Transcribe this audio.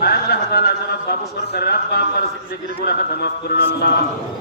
আল্লাহ তাআলা জনাব বাবু সরকারের আব্বা আম্মার জিন্দেগীর গুনাহ খাতা মাফ করুন আল্লাহ।